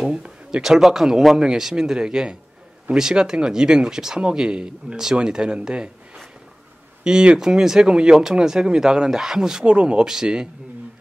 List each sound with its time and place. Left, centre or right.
0.0 s speech: centre
7.1 s speech: centre
9.7 s speech: right